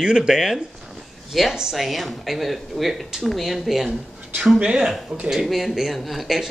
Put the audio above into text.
You in a band? Yes, I am. We're a two-man band. Two man, okay. Two-man band. Actually.